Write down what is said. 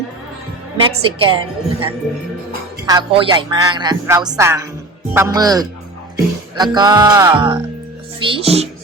เม็กซิกันนะคะ ทาโก้ใหญ่มากนะคะเราสั่งปลาหมึก แล้วก็ fish.